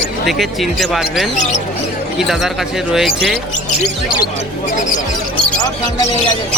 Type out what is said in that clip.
দেখে চিনতে পারবেন কি দাদার কাছে রয়েছে।